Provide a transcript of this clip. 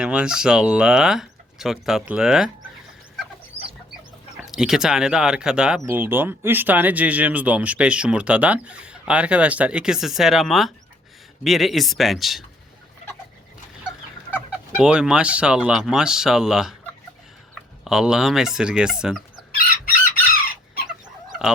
Maşallah. Çok tatlı. İki tane de arkada buldum. Üç tane civcivimiz doğmuş 5 yumurtadan. Arkadaşlar ikisi serama, biri ispenç. Oy maşallah maşallah. Allah'ım esirgesin.